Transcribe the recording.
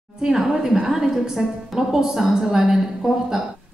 Siinä aloitimme äänitykset. Lopussa on sellainen kohta.